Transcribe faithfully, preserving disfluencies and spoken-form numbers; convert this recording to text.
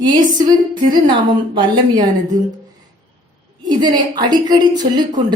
இயேசுவின் திருநாமம் வல்லமையானது. இதனை அடிக்கடி சொல்லிக் கொண்டு.